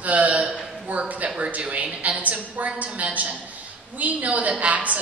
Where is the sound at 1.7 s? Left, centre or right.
Right.